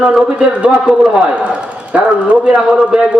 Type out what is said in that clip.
নবীদের দোয়া কবুল হয়, কারণ নবীরা হলো।